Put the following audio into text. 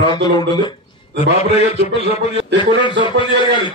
ప్రాంతంలో ఉంటుంది. బాపరాయ్ గారు చుట్టూ సర్పంచ్, ఇక్కడ సర్పంచ్ గారు కానీ.